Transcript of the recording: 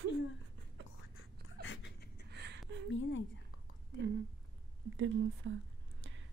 今こうなった。見えないじゃん、ここって。うん、でもさ。